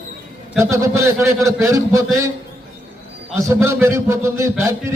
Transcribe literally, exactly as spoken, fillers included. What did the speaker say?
చెత్త కుప్పలు ఎక్కడెక్కడ పేరుకుపోతే అశుభ్రం పెరిగిపోతుంది, బ్యాక్టీరియా.